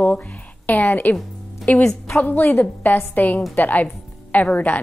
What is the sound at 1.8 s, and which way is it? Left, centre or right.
Speech, centre.